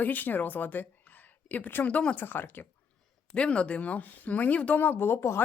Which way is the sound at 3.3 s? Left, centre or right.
Centre.